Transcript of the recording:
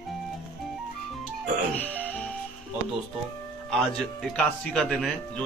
और दोस्तों आज एकादशी का दिन है, जो।